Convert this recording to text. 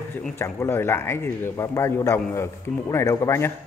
chứ cũng chẳng có lời lãi thì được bao nhiêu đồng ở cái mũ này đâu các bác nhé.